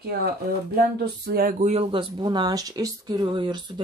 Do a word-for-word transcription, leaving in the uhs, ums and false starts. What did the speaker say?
Blendus, jeigu ilgas būna, aš išskiriu ir sudėliu.